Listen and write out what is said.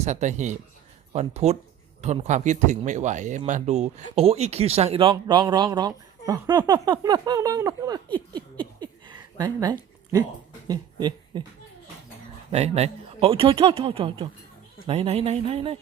สัตหีบ วันพุธทนความคิดถึงไม่ไหวมาดู โอ้โหอีคิวซังอีร้องร้องร้องร้องร้องร้องร้องร้องร้องร้อง ไหนไหนนี่นี่นี่นี่ ไหนไหนโอ้โชโชโชโชโช ไหนไหนไหนไหนไหน。